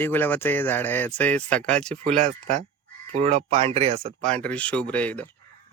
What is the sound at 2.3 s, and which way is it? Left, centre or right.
Speech, centre.